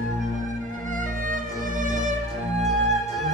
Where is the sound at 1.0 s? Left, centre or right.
Right.